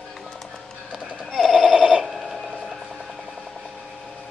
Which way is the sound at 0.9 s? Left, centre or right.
Centre.